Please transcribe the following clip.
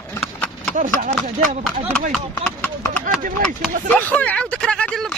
ترجع رجع دابا بقى بلايص، بقى بلايص. أخويا عاودك راه غادي.